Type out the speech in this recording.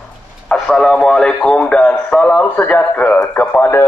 Assalamualaikum dan salam sejahtera kepada